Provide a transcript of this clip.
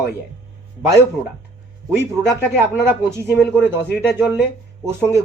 যায়, bio product. ওই প্রোডাক্টটাকে আপনারা 25 ml করে 10 লিটার জলে ওর সঙ্গে।